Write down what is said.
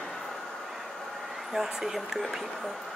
Y'all see him through a peephole.